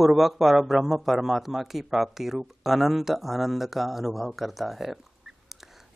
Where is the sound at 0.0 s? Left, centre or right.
Centre.